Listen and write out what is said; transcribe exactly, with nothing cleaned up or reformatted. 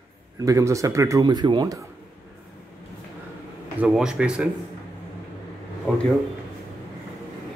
It becomes a separate room if you want. There's a wash basin out here.